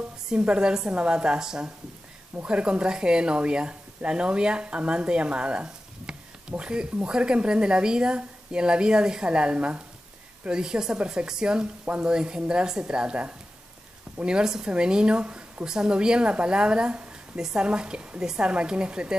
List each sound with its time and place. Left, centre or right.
0.3 s a woman's voice: centre
15.6 s a woman's voice: centre